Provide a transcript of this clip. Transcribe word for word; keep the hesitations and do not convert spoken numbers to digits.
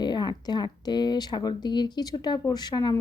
হাঁটতে হাঁটতে সাগরদিঘির কিছুটা পোর্শন আমরা।